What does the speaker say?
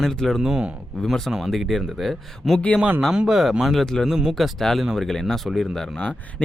மாநிலத்திலிருந்தும் விமர்சனம் வந்துக்கிட்டே இருந்தது. முக்கியமாக நம்ம மாநிலத்திலேருந்து மு.க. ஸ்டாலின் அவர்கள் என்ன சொல்லியிருந்தாருன்னா,